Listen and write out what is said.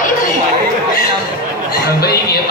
Với ý nghĩa.